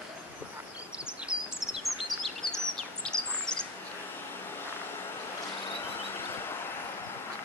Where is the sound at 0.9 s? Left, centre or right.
Centre.